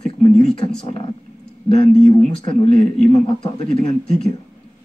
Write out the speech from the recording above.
Mendirikan solat dan dirumuskan oleh Imam Atta tadi dengan tiga.